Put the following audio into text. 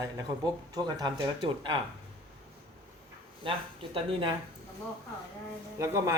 หลายคนปุ๊บช่วยกันทำแต่ละจุดอ่ะ นะจุดตอนนี้นะ เราบอกเขาได้ แล้วก็มา